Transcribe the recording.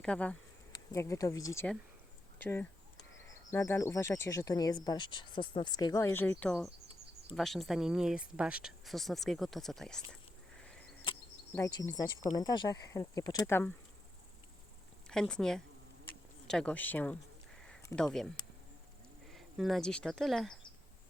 Ciekawa, jak Wy to widzicie. Czy nadal uważacie, że to nie jest barszcz Sosnowskiego? A jeżeli to Waszym zdaniem nie jest barszcz Sosnowskiego, to co to jest? Dajcie mi znać w komentarzach, chętnie poczytam. Chętnie czegoś się dowiem. Na dziś to tyle.